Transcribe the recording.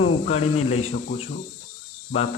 ઉકાળીને લઈ શકો છો. બાફી.